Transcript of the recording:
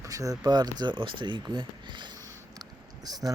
Posiada bardzo ostre igły.